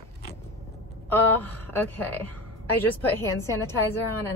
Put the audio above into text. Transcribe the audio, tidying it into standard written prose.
Oh, okay. I just put hand sanitizer on and